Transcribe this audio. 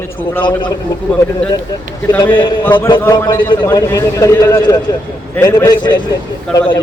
છોકરાઓને પણ ખૂબ ખૂબ અભિનંદન કે તમે પગભર થવા માટે જે તમારી મહેનત કરી રહ્યા છો એને પણ એક સેલ્યુટ કરવા.